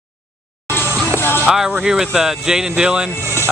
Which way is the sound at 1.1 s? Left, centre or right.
Left.